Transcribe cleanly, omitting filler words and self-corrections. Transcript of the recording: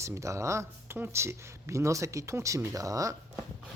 있습니다. 통치, 민어 새끼 통치입니다.